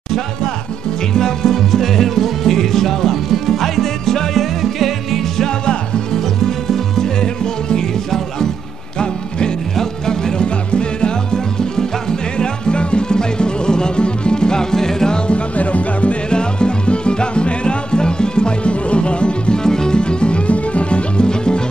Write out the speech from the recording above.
Hayde çaye kenişala, kamera, kamera, kamera, kamera, kamera, kamera, kamera, kamera, kamera.